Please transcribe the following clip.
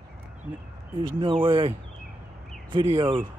There's no way video.